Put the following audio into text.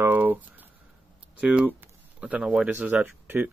So, 2, I don't know why this is at 2.